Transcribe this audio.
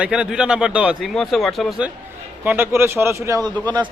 এখানে দুইটা নাম্বার দেওয়া আছে, ইমো আছে, হোয়াটসঅ্যাপ আছে, কন্ট্যাক্ট করে সরাসরি আমাদের দোকানে।